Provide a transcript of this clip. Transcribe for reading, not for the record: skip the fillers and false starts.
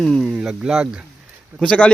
Laglag. Kung sakali.